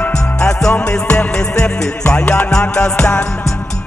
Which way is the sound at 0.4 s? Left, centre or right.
Centre.